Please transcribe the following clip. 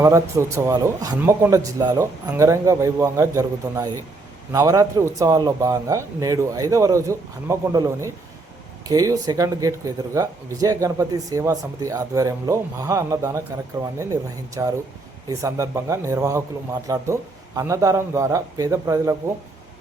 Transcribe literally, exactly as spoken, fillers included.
నవరాత్రి ఉత్సవాలు హన్మకొండ జిల్లాలో అంగరంగ వైభవంగా జరుగుతున్నాయి. నవరాత్రి ఉత్సవాల్లో భాగంగా నేడు ఐదవ రోజు హన్మకొండలోని కేయూ సెకండ్ గేట్కు ఎదురుగా విజయ గణపతి సేవా సమితి ఆధ్వర్యంలో మహా అన్నదాన కార్యక్రమాన్ని నిర్వహించారు. ఈ సందర్భంగా నిర్వాహకులు మాట్లాడుతూ, అన్నదానం ద్వారా పేద ప్రజలకు.